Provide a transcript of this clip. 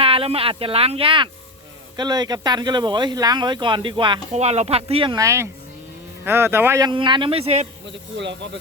แล้วมันอาจจะล้างยาก ก็เลยกัปตันก็เลยบอกว่าเอ้ยล้างเอาไว้ก่อนดีกว่า เพราะว่าเราพักเที่ยงไง เออ แต่ว่ายังงานยังไม่เสร็จ เมื่อสักครู่เราก็ไป